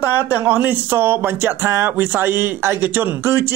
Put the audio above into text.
តាទាំងអស់នេះសបញ្ជាក់ថាវិស័យឯកជនគឺជា